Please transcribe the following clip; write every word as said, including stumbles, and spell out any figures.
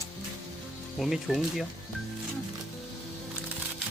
몸에 좋은디요.